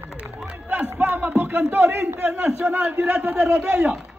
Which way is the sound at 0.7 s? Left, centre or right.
Right.